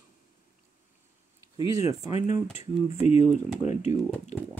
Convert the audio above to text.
So these are the final two videos I'm gonna do of the